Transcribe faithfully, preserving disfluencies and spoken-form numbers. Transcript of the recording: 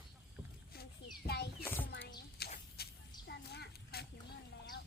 มึงเสียใจที่กูไหม ตอนเนี้ยเขาถึงเงินแล้ว